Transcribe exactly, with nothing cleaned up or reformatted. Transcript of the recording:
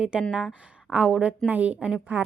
त्यांना आवडत नाही आणि फार.